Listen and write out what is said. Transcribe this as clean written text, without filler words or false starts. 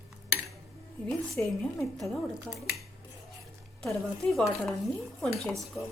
ఇవి సేమియా మెత్తగా ఉడకాలి. తర్వాత ఈ వాటర్ అన్నీ వంచేసుకోవాలి.